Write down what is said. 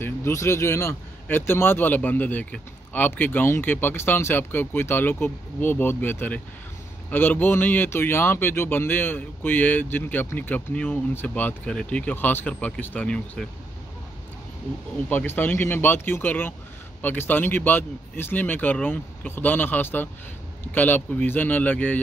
दूसरे जो है ना, एतमाद वाला बंदा देखे, आपके गांव के, पाकिस्तान से आपका कोई ताल्लुक हो, वो बहुत बेहतर है। अगर वो नहीं है तो यहाँ पे जो बंदे कोई है जिनके अपनी कंपनी हो, उनसे बात करें, ठीक है, ख़ासकर पाकिस्तानियों से। पाकिस्तानियों की मैं बात क्यों कर रहा हूँ? पाकिस्तानियों की बात इसलिए मैं कर रहा हूँ कि खुदा न खास्ता कल आपको वीज़ा ना लगे।